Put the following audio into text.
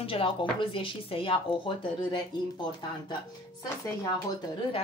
La o concluzie și se ia o hotărâre importantă. Să se ia hotărârea.